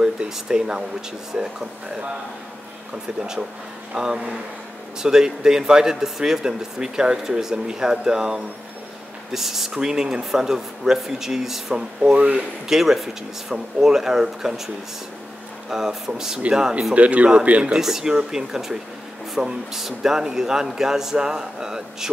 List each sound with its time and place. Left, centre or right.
0.0 s speech: centre
3.2 s speech: centre
12.0 s speech: right
15.7 s speech: centre
16.5 s speech: right
17.7 s speech: centre